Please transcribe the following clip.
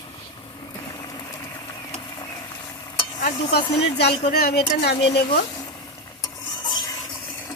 আর 2-5 minute জাল করে আমি এটা নামিয়ে নেব।